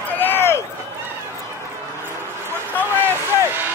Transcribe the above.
Hello! What your ass say?